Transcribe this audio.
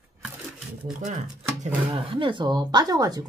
이거가 제가 하면서 빠져가지고.